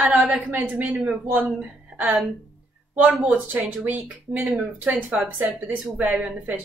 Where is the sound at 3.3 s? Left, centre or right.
Right.